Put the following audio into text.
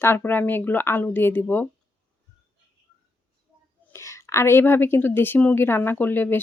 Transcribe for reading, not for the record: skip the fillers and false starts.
তারপরে আমি এগুলো আলু দিয়ে দিব। আর এভাবে কিন্তু দেশি মুরগি রান্না করলে বেশ।